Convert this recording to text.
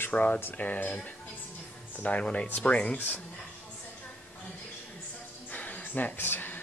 Rods and the 918 springs. Next.